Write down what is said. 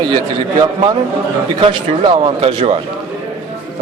Getirip yapmanın birkaç türlü avantajı var.